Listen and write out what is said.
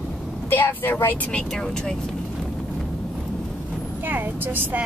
They have their right to make their own choices. Yeah, it's just that.